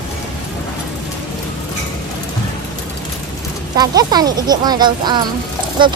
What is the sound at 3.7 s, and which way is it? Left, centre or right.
Speech, centre.